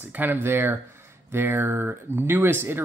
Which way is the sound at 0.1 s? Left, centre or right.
Right.